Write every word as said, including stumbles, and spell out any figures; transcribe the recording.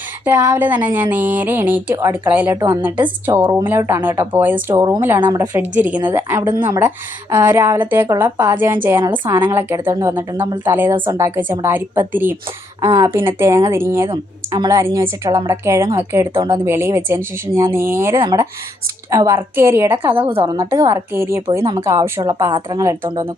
രാവിലെ തന്നെ ഞാൻ നേരെ എണീറ്റ് അടുക്കളയിലോട്ട് വന്നിട്ട് സ്റ്റോർ റൂമിലോട്ടാണ് കേട്ടോ പോയത്. സ്റ്റോർ റൂമിലാണ് നമ്മുടെ ഫ്രിഡ്ജ് ഇരിക്കുന്നത്. അവിടുന്ന് നമ്മുടെ രാവിലത്തേക്കുള്ള പാചകം ചെയ്യാനുള്ള സാധനങ്ങളൊക്കെ എടുത്തുകൊണ്ട് വന്നിട്ടുണ്ട്. നമ്മൾ തലേ ദിവസം ഉണ്ടാക്കി വെച്ച നമ്മുടെ അരിപ്പത്തിരിയും പിന്നെ തേങ്ങ തിരിങ്ങിയതും നമ്മൾ അരിഞ്ഞു വെച്ചിട്ടുള്ള നമ്മുടെ കിഴങ്ങുമൊക്കെ എടുത്തുകൊണ്ട് വന്ന് വെളിയിൽ വെച്ചതിന് ശേഷം ഞാൻ നേരെ നമ്മുടെ വർക്ക് ഏരിയയുടെ കതക് തുറന്നിട്ട് വർക്ക് ഏരിയയിൽ പോയി നമുക്ക് ആവശ്യമുള്ള പാത്രങ്ങൾ എടുത്തുകൊണ്ട് വന്നു.